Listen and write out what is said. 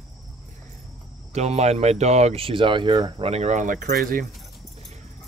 Don't mind my dog, she's out here running around like crazy.